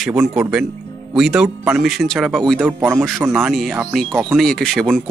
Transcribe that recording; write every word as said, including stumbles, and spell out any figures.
সেবন করবেন। Without permission ছাড়া বা উইদাউট পরামর্শ না নিয়ে আপনি কখনোই একে সেবন।